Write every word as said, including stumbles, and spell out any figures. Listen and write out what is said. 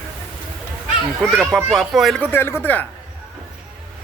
ಕುಂತ್ಕ ಪಪ್ಪು, ಅಪ್ಪು, ಇಲ್ಲಿ ಕುತ್ಕ, ಇಲ್ಲಿ ಕುತ್ಕ.